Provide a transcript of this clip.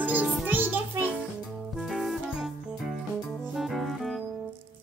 Least three different.